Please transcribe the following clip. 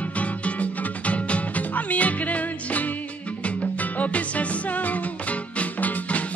A minha grande obsessão.